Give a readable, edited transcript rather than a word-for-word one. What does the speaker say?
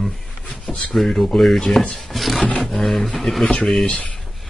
screwed or glued yet. It literally is.